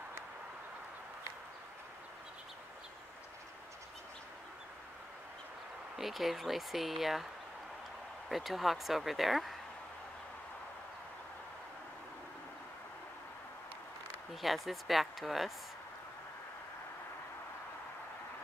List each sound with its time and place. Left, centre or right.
5.9 s speech: centre
8.3 s speech: centre
14.3 s speech: centre